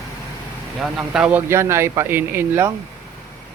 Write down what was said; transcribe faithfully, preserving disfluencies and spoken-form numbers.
Yan, ang tawag dyan ay pa-in-in lang.